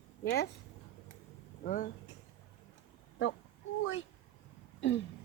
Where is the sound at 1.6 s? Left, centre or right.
Left.